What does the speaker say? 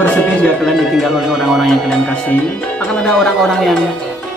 Bersedih jika kalian ditinggal oleh orang-orang yang kalian kasihi. Akan ada orang-orang yang